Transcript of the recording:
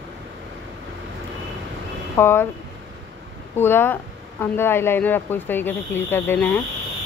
और पूरा अंदर आईलाइनर आपको इस तरीके से फिल कर देना है।